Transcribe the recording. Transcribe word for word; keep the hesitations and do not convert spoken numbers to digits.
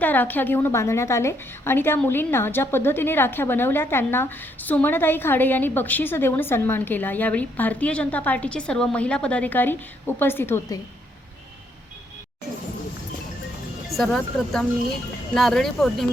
त्या राख्या घेऊन बांधण्यात आले आणि त्या मुलींना ज्या पद्धतीने राख्या बनवल्या त्यांना सुमनताई खाडे यांनी बक्षीस देऊन सन्मान केला. यावेळी भारतीय जनता पार्टीचे सर्व महिला पदाधिकारी उपस्थित होते. सर्वात प्रथम मी नारळी पौर्णिमे.